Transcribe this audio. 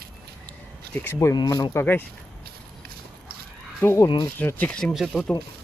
Chicks boy mo manong ka, guys. Tuon sa chicks mo sa tutong.